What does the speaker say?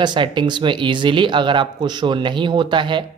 Settings में easily. अगर आपको शो नहीं होता है।